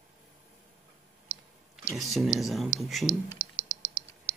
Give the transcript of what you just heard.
As soon as I'm pushing.